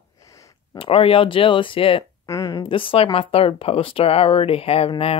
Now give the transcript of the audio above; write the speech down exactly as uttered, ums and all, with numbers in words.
Are y'all jealous yet? Mm, this is like my third poster I already have now.